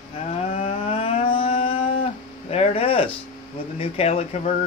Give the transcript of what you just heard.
There it is with the new catalytic converter.